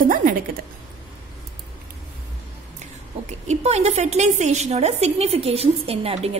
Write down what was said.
தான் நடக்குது. ஓகே, இப்போ இந்த ஃபெர்டிலைசேஷனோட சிக்னிஃபிகேஷன்ஸ் என்ன அப்படிங்கிற.